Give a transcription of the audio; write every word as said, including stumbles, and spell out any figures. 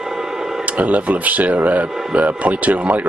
A level of say uh, uh, zero point two of a micro.